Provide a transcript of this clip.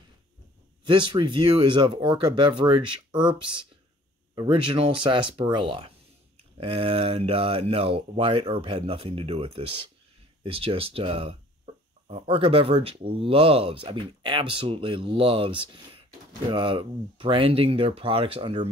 This review is of Orca Beverage Earp's Original Sarsaparilla. And no, Wyatt Earp had nothing to do with this. It's just Orca Beverage loves, I mean, absolutely loves branding their products under